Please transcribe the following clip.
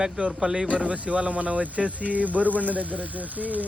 Back to our పల్లి బరువు. ఇవాళ మనం వచ్చేసి బోరుబండి దగ్గర వచ్చేసి.